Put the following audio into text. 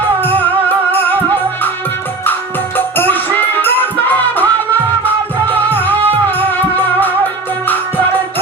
পুষি কত ভালোবাসা।